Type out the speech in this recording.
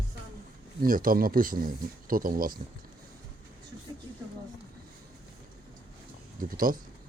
Ні, там написано, хто там власник. Що такі то власне? Депутат?